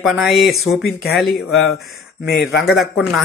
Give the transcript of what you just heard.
50 සෝපින් කෑලි මේ රඟ දක්වන.